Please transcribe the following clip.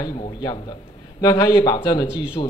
一模一样的。那他也把这样的技术。